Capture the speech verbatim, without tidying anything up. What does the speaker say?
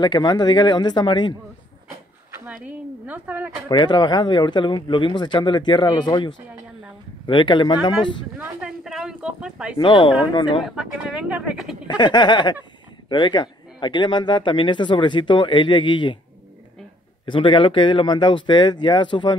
La que manda, dígale, ¿dónde está Marín? Marín, no estaba en la carretera. Por allá trabajando y ahorita lo, lo vimos echándole tierra a los hoyos. Sí, ahí andaba. Rebeca, le mandamos. No anda, no anda entrado en copas para No, no, no. Para que me venga a regañar. Rebeca, aquí le manda también este sobrecito Elia Guille. Sí. Es un regalo que lo manda a usted y a su familia.